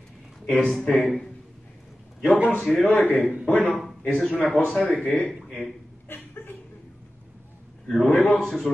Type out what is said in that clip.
Yo considero de que, bueno, esa es una cosa de que luego se